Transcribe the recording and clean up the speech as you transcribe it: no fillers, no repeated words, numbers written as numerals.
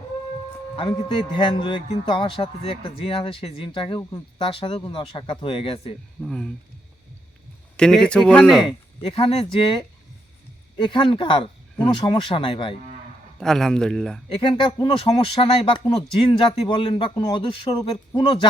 আমি কিন্তু এই ধ্যান যোগে কিন্তু আমার সাথে যে একটা জিন আছে, সেই জিনটাকেও কিন্তু তার সাথেও কিন্তু আমার সাক্ষাৎ হয়ে গেছে। তিনি কিছু বললো? এখানে যে এখানকার কোনো সমস্যা নাই ভাই। আলহামদুলিল্লাহ। এখানকার কোনো সমস্যা নাই, বা কোনো জিন জাতি বলেন বা কোনো অদৃশ্য রূপের কোনো।